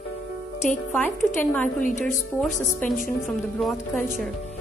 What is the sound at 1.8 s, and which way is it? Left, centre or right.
Speech, left.